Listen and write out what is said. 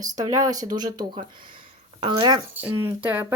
Вставлялася дуже туго. Але тепер.